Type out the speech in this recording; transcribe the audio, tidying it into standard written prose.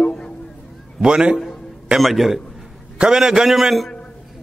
Bone e majjere. Kaɓen e gaño men.